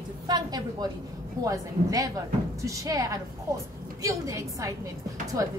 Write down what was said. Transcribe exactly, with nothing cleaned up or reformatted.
To thank everybody who has endeavored to share and, of course, build the excitement towards.